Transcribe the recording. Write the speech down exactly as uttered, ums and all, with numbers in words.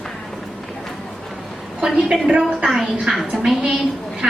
คนที่เป็นโรคไตค่ะ จะไม่ให้ท